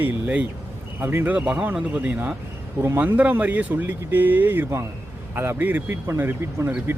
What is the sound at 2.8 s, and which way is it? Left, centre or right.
Speech, right.